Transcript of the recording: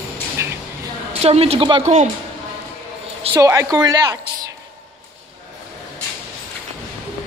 It's time for me to go back home so I can relax.